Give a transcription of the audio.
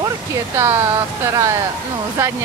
Это вторая, ну, задняя.